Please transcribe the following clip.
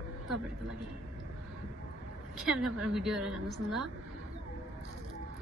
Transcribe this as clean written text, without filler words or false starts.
तपाईँहरूको लागि क्यामेराबाट भिडियोहरू हेर्नुहोस् न ल।